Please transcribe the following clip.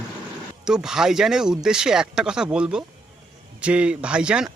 তো ভাইজানের উদ্দেশ্যে একটা কথা বলবো যে ভাইজান,